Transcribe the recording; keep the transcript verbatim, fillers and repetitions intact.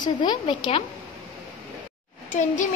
ഇത് വെക്കാം. ട്വൻറ്റി.